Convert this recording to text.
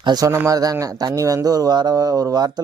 அது சொன்ன மாதிரி தாங்க, தண்ணி வந்து ஒரு வாரத்தில்.